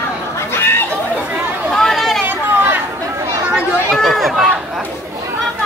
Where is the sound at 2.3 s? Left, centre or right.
Right.